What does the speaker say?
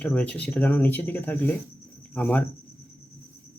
রয়েছে সেটা যেন নিচের দিকে থাকলে আমার।